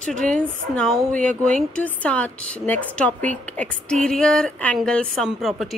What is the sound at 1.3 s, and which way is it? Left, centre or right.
Speech, right.